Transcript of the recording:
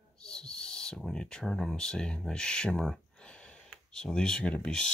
So when you turn them, see, they shimmer. So these are going to be